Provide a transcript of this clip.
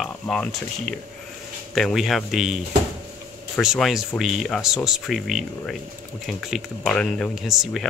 monitor here. Then we have the first one is for the source preview, right? We can click the button, then we can see we have